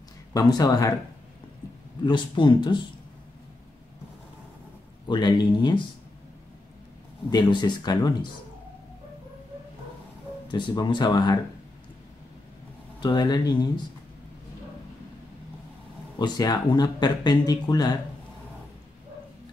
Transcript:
Vamos a bajar los puntos o las líneas de los escalones. Entonces vamos a bajar todas las líneas, o sea, una perpendicular.